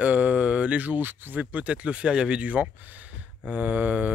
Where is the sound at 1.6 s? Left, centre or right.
Right.